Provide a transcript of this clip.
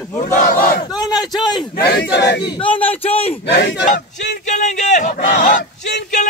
मुर्दाबाद। तानाशाही नहीं चलेगी। तानाशाही नहीं चलेगी। छीन के लेंगे अपना हक, छीन के।